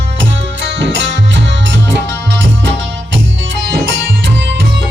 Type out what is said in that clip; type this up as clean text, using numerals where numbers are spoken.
(no speech)